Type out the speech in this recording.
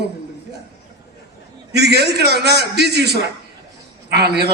பண்றீங்க? இதுக்கு எதுக்குடா டிஜி சொல்றேன் நான்.